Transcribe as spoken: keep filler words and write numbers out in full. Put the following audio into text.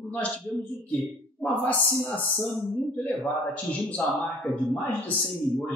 Nós tivemos o quê? Uma vacinação muito elevada. Atingimos a marca de mais de cem milhões.